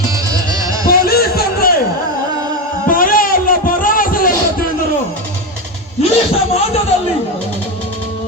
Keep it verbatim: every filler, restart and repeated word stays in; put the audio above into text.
Police ಅಂದ್ರೆ ಭಯ ಅಲ್ಲ, ಭರವಸೆ ಅಂತ ತಿಳಿದರು. ಈ ಸಮಾಜದಲ್ಲಿ.